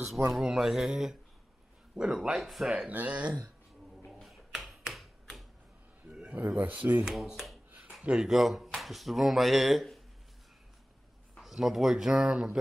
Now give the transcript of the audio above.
This one room right here. Where the lights at, man? Everybody see? There you go. Just the room right here. It's my boy Germ, my